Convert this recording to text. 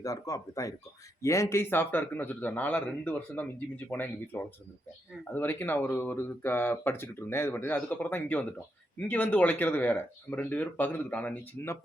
தான் இருக்கும், அப்படித்தான் இருக்கும். என் கை சாஃப்டா இருக்குன்னு வச்சுட்டு நான்லாம் 2 வருஷம் தான் மிஞ்சி மிஞ்சி போனா எங்க வீட்டுல உழைச்சிருந்திருப்பேன். அது வரைக்கும் நான் ஒரு ஒரு படிச்சுக்கிட்டு இருந்தேன், இது பண்ணுறது. அதுக்கப்புறம் தான் இங்க வந்துட்டோம். இங்க வந்து உழைக்கிறது வேற, நம்ம 2 பேரும் பகிர்ந்துக்கிட்டோம். ஆனா நீ சின்ன